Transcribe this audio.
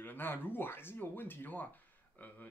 那如果还是有问题的话，